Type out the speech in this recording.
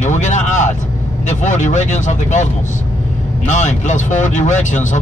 We're gonna add the four directions of the cosmos. 9 plus 4 directions of